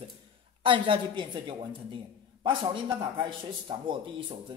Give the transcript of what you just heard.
按下去变色就完成订阅，把小铃铛打开，随时掌握第一手资料。